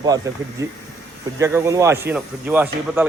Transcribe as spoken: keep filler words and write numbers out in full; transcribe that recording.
Parcel fridge ഫ്രിഡ്ജൊക്കെ ഒന്ന് wash ചെയ്യണം. Fridge wash ചെയ്യുമ്പോൾ.